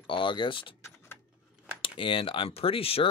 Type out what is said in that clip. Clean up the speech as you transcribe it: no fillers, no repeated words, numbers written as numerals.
August. And I'm pretty sure